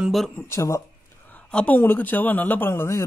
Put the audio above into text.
நண்பர் செவ்வாய். அப்போ உங்களுக்கு செவ்வாய் நல்ல பலன்களை தான்.